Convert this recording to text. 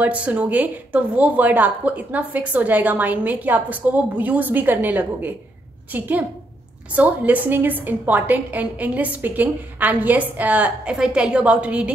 Word सुनोगे तो वो वर्ड आपको इतना फिक्स हो जाएगा माइंड में कि आप उसको वो यूज भी करने लगोगे, ठीक है। So listening is important in English speaking. And yes, if I tell you about reading,